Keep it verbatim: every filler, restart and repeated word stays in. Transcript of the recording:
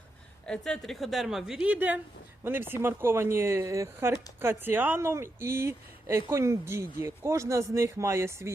Е, Це триходерма віріде. Вони всі марковані е, харкаціаном і е, кондіді. Кожна з них має свій.